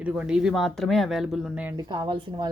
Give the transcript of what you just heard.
ఇదిగోండి, ఇవి మాత్రమే అవైలబుల్ ఉన్నాయండి. కావాల్సిన వాళ్ళు.